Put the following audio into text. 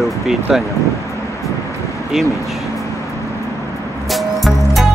U pitanju imidž.